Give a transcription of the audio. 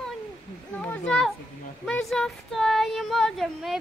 Ну, мы завтра не можем, мы.